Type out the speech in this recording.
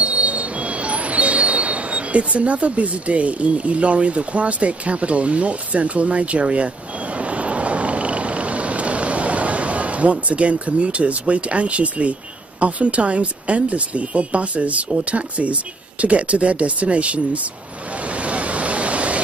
It's another busy day in Ilorin, the Kwara State capital, north central Nigeria. Once again, commuters wait anxiously, oftentimes endlessly, for buses or taxis to get to their destinations.